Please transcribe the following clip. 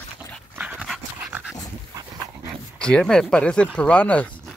Que me parecen piranhas.